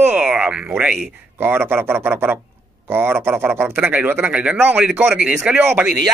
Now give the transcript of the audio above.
Mulai. Korok, korok, korok, korok, korok. Korok, korok, korok, korok. Tenang kali dua, tenang kali dua. Nongol ini korok ini sekali opat ini.